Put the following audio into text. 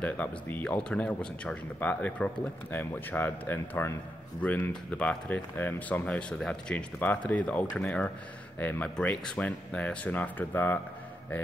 Out that was the alternator wasn't charging the battery properly, which had in turn ruined the battery somehow, so they had to change the battery, the alternator. My brakes went soon after that.